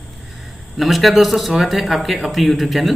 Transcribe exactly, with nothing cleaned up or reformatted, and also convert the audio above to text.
नमस्कार दोस्तों, स्वागत है आपके अपने यूट्यूब चैनल।